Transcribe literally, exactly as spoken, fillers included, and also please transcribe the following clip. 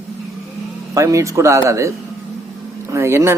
Five minutes கூட ஆகாது. என்ன.